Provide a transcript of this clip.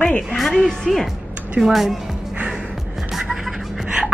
Wait, how do you see it? Two lines.